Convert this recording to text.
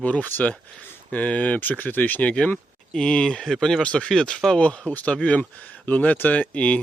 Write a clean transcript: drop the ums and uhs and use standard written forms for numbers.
Borówce przykrytej śniegiem. I ponieważ to chwilę trwało, ustawiłem lunetę i